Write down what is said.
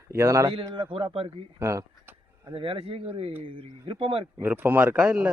எதனால்? வெயில் நல்லா கூறாப்பாக இருக்குது. அந்த வேலை செய்ய ஒரு விருப்பமாக இருக்குது. விருப்பமாக இருக்கா இல்லை?